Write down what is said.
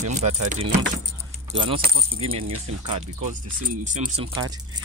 But I did not. They were not supposed to give me a new SIM card because the same SIM card.